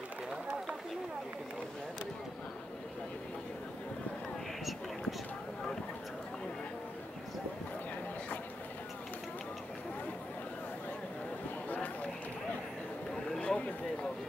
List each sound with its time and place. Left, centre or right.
0.3 s run: centre
11.7 s run: left
13.4 s a sound: left